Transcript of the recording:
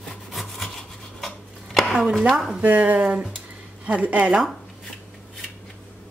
اولا بهاد الاله.